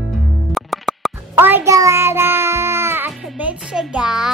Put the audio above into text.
Oi, galera! Acabei de chegar.